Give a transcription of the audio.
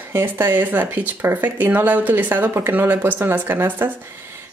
Esta es la Peach Perfect y no la he utilizado porque no la he puesto en las canastas.